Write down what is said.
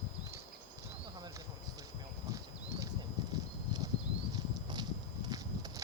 No to Hammer też może sobie śmiało pomachać, to nic nie ma.